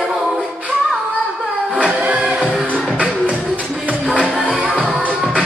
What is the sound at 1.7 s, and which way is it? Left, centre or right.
Music, right.